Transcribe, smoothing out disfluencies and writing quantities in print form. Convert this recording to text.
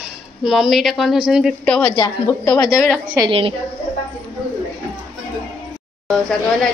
Mummy ଏଇଟା କ'ଣ ଧରୁଛନ୍ତି? ବୁଟ ଭଜା। ବୁଟ ଭଜା ବି ରଖି ସାରିଲେଣି ସାଙ୍ଗମାନେ।